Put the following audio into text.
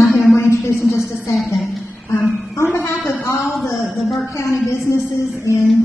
Who I'm going to introduce in just a second. On behalf of all the Burke County businesses in